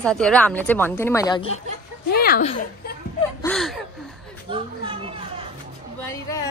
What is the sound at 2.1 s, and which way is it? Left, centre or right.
Speech, left.